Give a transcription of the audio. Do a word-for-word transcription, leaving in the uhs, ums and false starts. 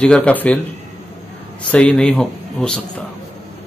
जिगर का फेल सही नहीं हो, हो सकता।